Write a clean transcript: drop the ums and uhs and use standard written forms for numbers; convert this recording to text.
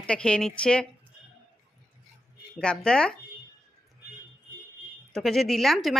একটা খেয়ে নিচ্ছে। গাবদা, তোকে যে দিলাম, তুই।